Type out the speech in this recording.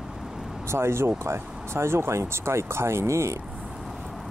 最上階に近い階に。